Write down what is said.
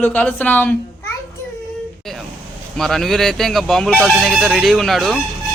కాలుస్తున్నాం. మా రణవీర్ అయితే ఇంకా బాంబులు కాల్చడానికి అయితే రెడీగా ఉన్నాడు.